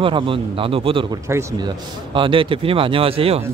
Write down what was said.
한번 나눠보도록 그렇게 하겠습니다. 아, 네, 대표님 안녕하세요.